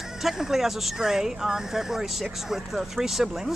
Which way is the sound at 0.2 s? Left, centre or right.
Centre.